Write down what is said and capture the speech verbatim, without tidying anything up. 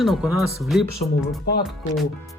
У нас в ліпшому випадку.